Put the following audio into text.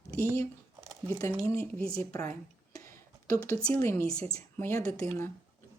І вітаміни Візіпрайм. Тобто цілий місяць моя дитина.